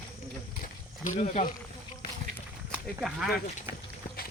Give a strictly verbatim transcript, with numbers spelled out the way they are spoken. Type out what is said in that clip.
একটা হাঁস।